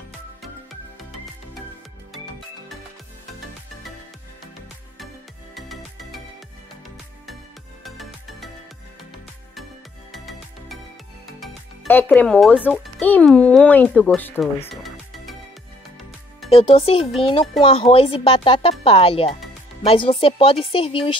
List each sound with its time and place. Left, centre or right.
5.5 s music: centre
7.8 s music: centre
10.1 s music: centre
11.3 s speech: centre
16.4 s speech: centre